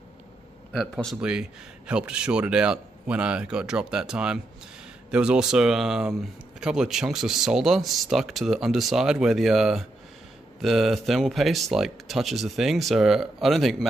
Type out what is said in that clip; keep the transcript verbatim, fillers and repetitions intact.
That possibly helped short it out when I got dropped that time. There was also um, a couple of chunks of solder stuck to the underside where the, uh, the thermal paste like touches the thing. So I don't think